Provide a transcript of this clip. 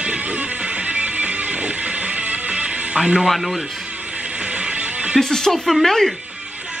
I know this. This is so familiar.